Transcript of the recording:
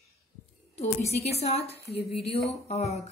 तो इसी के साथ ये वीडियो।